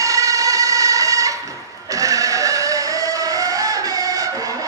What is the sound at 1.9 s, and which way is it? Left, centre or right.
Music, right.